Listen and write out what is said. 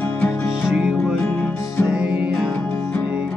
She wouldn't say a thing.